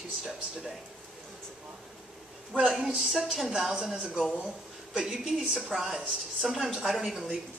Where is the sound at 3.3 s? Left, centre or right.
Centre.